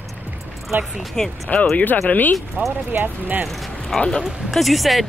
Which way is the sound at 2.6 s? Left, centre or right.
Right.